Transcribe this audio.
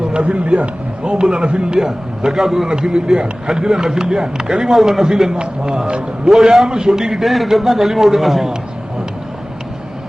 நஃபில் இல்லையா? நோம்புல நஃபில் இல்லையா? ஜக்காத்துல நஃபில் இல்லையா? ஹஜ்ஜில நஃபில் இல்லையா? கலிமாவுல நஃபில் என்ன? ஓயாம சொல்லிக்கிட்டே இருக்கிறது தான் கலிமாவுடைய நஃபில்.